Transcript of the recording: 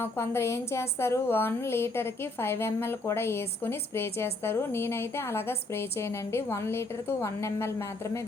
కొందరు ఏం చేస్తారు, 1 లీటర్కి 5 ml కూడా వేసుకుని స్ప్రే చేస్తారు. నేనైతే అలాగా స్ప్రే చేయనండి. 1 లీటర్కి 1 ml మాత్రమే.